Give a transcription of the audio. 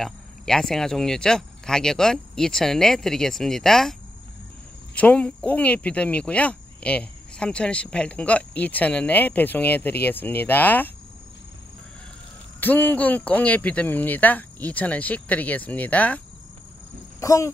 야생화 종류죠. 가격은 2,000원에 드리겠습니다. 좀꽁의 비듬이고요. 예, 3,000원씩 팔던 거 2,000원에 배송해 드리겠습니다. 둥근 꽁의 비듬입니다. 2,000원씩 드리겠습니다. 콩.